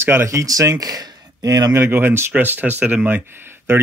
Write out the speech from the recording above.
It's got a heatsink, and I'm going to go ahead and stress test it in my 30.